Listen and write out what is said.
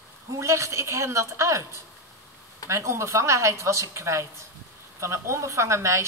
Hoe legde ik hen dat uit? Mijn onbevangenheid was ik kwijt. Van een onbevangen meisje.